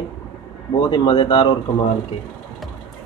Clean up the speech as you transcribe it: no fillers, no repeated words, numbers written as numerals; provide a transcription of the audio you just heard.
बहुत ही मज़ेदार और कमाल के।